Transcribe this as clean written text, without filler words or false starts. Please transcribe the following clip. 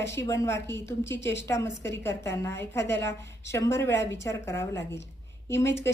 अशी बनवा की तुमची चेष्टा मस्करी करताना एखाद्याला 100 वेळा विचार करावा लागेल. इमेज.